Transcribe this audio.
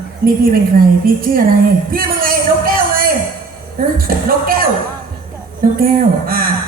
นี่พี่เป็นใคร พี่ชื่ออะไร พี่มึงไงนกแก้วไง ฮะ นกแก้ว นกแก้ว อ่า